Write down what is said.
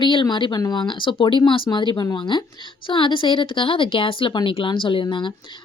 பொரியல் மாதிரி பண்ணுவாங்க. ஸோ பொடி மாஸ் மாதிரி பண்ணுவாங்க. ஸோ அது செய்கிறதுக்காக அதை கேஸில் பண்ணிக்கலாம்னு சொல்லியிருந்தாங்க.